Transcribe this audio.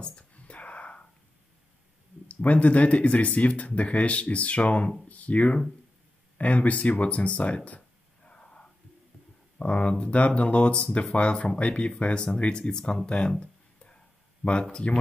When the data is received, the hash is shown here and we see what's inside. The DApp downloads the file from IPFS and reads its content. But you